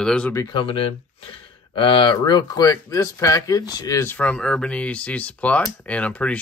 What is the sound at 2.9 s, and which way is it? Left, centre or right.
Speech, left.